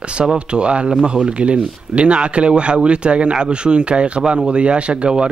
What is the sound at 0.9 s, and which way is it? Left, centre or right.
Speech, right.